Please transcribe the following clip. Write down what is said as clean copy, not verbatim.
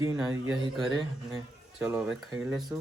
આવી ગયા છે ઘરે ને ચલો હવે ખાઈ લેશું.